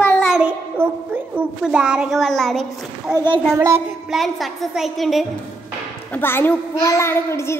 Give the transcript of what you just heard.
വെള്ളമാണ്, ഉപ്പ് നാരക വെള്ളമാണ്. നമ്മളെ പ്ലാൻ സക്സസ് ആയിട്ടുണ്ട്. അപ്പോൾ അനു ഉപ്പ് വെള്ളമാണ് കുടിച്ചിട്ട്.